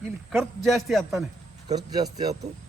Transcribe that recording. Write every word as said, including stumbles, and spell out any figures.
ಇಲ್ಲಿ ಖರ್ಚು ಜಾಸ್ತಿ ಆಗ್ತಾನೆ. ಖರ್ಚು ಜಾಸ್ತಿ ಆಯ್ತು.